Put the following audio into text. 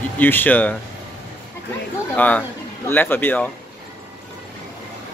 You sure? Left a bit oh.